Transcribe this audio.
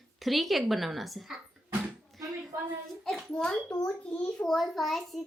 Three cake બનાવવાના છે. 1, 2, 3, 4, 5, 6.